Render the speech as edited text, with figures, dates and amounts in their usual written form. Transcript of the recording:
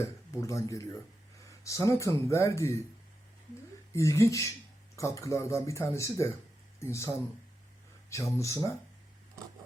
Buradan geliyor. Sanatın verdiği ilginç katkılardan bir tanesi de insan canlısına.